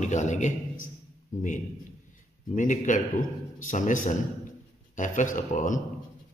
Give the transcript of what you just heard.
निकालेंगे mean equal to summation F x upon।